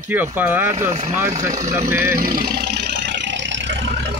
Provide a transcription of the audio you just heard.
Aqui, ó, parado às margens aqui da BR.